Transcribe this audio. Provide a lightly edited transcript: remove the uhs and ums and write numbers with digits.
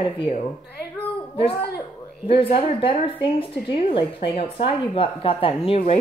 Of you. I don't want to wait. There's other better things to do, like playing outside. You've got that new